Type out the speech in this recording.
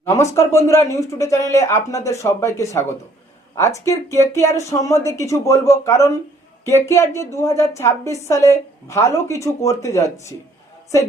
নমস্কার বন্ধুরা, news today চ্যানেলে আপনাদের সবাইকে স্বাগত। আজকের কেকেআর সম্বন্ধে কিছু বলবো, কারণ কেকেআর যে 2026 সালে ভালো কিছু করতে যাচ্ছে, সেই।